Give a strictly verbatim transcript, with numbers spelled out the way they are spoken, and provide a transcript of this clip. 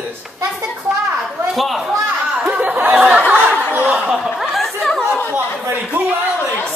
That's the clock. What Clock. Clock. Clock. Clock already. Go Alex.